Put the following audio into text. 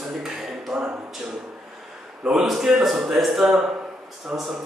De caer en toda la noche, güey. Lo bueno es que la azotea está bastante.